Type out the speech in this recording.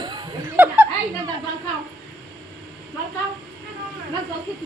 এই না, জল খাও, জল খাও না, জল খেতে।